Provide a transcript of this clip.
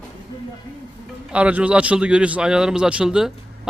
Aracımız açıldı, görüyorsunuz, aynalarımız açıldı.